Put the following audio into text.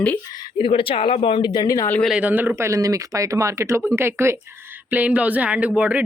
ఇది కూడా చాలా బాగుండిద్దండి. 4500 రూపాయలు ఉంది మీకు బయట మార్కెట్లో, ఇంకా ఎక్కువే. Plain blouse, hand border.